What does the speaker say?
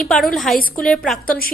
পারুল high স্কুলের প্রাক্তন।